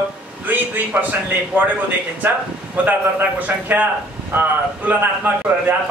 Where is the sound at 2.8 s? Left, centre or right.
Right.